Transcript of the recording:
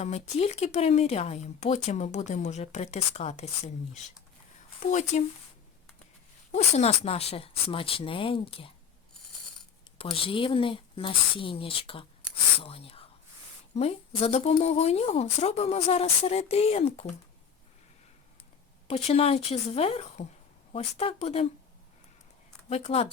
Ми тільки переміряємо, потім ми будемо вже притискати сильніше. Потім ось у нас наше смачненьке, поживне насіннячко соняха. Ми за допомогою нього зробимо зараз серединку. Починаючи зверху, ось так будемо викладати.